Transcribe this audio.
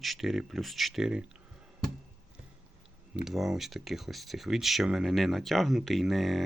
4 плюс 4. Два ось таких ось цих. Він ще в мене не натягнутий, не.